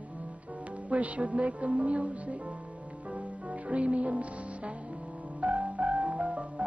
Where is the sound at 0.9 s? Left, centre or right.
Right.